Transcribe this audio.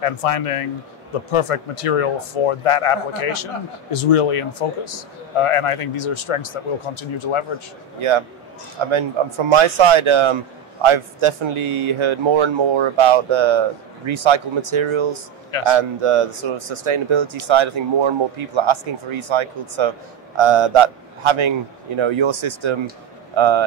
And finding the perfect material for that application is really in focus. And I think these are strengths that we'll continue to leverage. Yeah, I mean, from my side, I've definitely heard more and more about the recycled materials and the sort of sustainability side. I think more and more people are asking for recycled. So that having, you know, your system